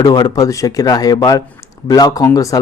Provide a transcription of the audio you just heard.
Hadapad Shakeera Hebal, block Congress.